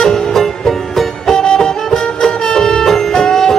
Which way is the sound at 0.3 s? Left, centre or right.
Centre.